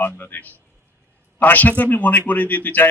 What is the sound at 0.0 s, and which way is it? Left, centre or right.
A man's voice, left.